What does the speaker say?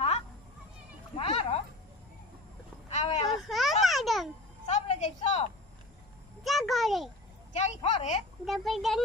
मारो आवे। हाँ मैडम। सब ले जाई सब। जा घरे। जाई घरे।